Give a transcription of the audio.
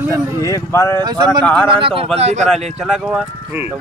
एक बार थोड़ा कहा रहा तो बल्दी करा ले चला गया। तो।